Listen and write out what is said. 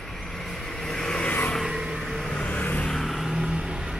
(no speech)